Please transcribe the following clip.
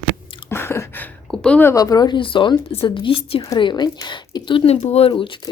Купила в Аврорі зонт за 200 гривень, і тут не було ручки.